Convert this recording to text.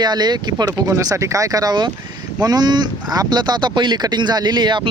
आले की फळ फुगवण्यासाठी काय करावं म्हणून आपलं तर आता पहिली कटिंग झालेली आहे आपलं.